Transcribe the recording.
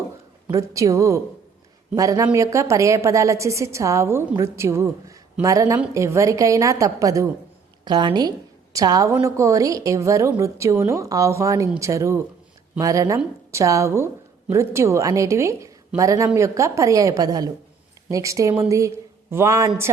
మృత్యువు. మరణం యొక్క పర్యాయపదాలు వచ్చేసి చావు, మృత్యువు. మరణం ఎవరికైనా తప్పదు, కానీ చావును కోరి ఎవ్వరూ మృత్యువును ఆహ్వానించరు. మరణం, చావు, మృత్యువు అనేటివి మరణం యొక్క పర్యాయపదాలు. నెక్స్ట్ ఏముంది? వాంఛ.